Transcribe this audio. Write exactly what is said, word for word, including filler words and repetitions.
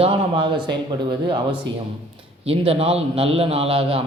நிதானமாக செயல்படுவது அவசியம். இந்த நாள் நல்ல நாளாக.